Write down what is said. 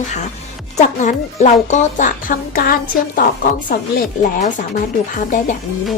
นะคะ จากนั้นเราก็จะทำการเชื่อมต่อกล้องสำเร็จแล้วสามารถดูภาพได้แบบนี้เลย